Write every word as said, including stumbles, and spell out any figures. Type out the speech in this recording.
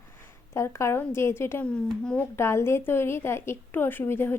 তার কারণ যেহেতু এটা মুগ ডাল দিয়ে তৈরি, তাই একটু অসুবিধা।